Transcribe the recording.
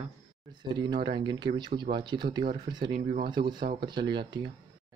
फिर सरीन और एंगिन के बीच कुछ बातचीत होती है और फिर सरीन भी वहाँ से गुस्सा होकर चली जाती है।